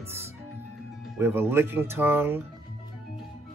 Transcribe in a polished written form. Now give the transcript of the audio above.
We have a Licking Tongue.